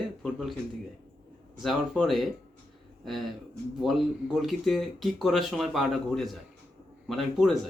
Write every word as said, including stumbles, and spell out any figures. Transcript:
Football খেলতে যাই, যাওয়ার পরে বল গোলকিতে কিক করার সময় পাটা ঘুরে যায়, মানে আমি পড়ে যাই।